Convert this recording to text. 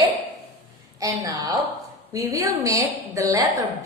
And now we will make the letter.